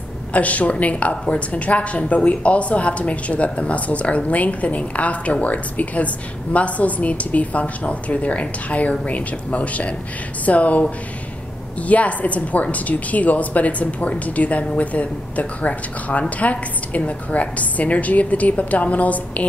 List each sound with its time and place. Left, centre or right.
0.3 s a woman's voice: left